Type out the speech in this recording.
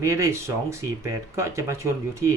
นี้ได้ 2 4 8 ก็จะมาชนอยู่ที่